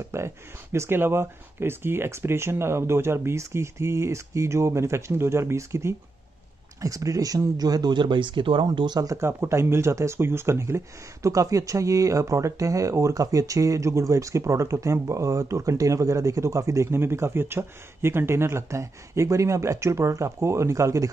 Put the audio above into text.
सकता है। इसके अलावा इसकी एक्सपिरेशन 2020 की थी, इसकी जो मैन्युफैक्चरिंग 2020 की थी, एक्सपिरेशन जो है 2022 की, तो अराउंड 2 साल तक का आपको टाइम मिल जाता है इसको यूज़ करने के लिए। तो काफ़ी अच्छा ये प्रोडक्ट है और काफ़ी अच्छे जो गुड वाइब्स के प्रोडक्ट होते हैं, और कंटेनर वगैरह देखें तो काफ़ी देखने में भी काफ़ी अच्छा ये कंटेनर लगता है। एक बारी मैं अब एक्चुअल प्रोडक्ट आपको निकाल के दिखा।